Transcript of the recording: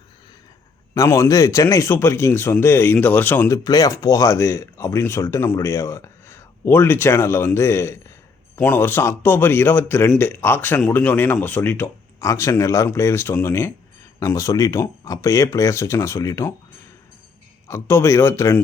நம்ம வந்து Chennai super Kings வந்து இந்த வருஷம் வந்து பிளே ஆஃப் போகாது அப்படின்னு சொல்லிட்டு நம்மளுடைய ஓல்டு சேனலில் வந்து போன வருஷம் அக்டோபர் 22 ஆக்ஷன் முடிஞ்சோடனே நம்ம சொல்லிட்டோம். ஆக்ஷன் எல்லோரும் பிளேலிஸ்ட் வந்தோடனே நம்ம சொல்லிட்டோம். அப்போயே பிளேயர்ஸ் வச்சு நான் சொல்லிட்டோம். அக்டோபர் 22.